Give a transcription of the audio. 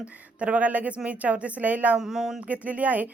तर बघा, लगेच मी याच्यावरती सिलाई लावून घेतलेली आहे.